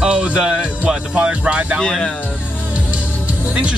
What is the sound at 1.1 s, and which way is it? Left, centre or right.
Speech, right.